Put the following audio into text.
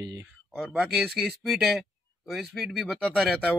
और बाकी इसकी स्पीड है तो स्पीड भी बताता रहता है।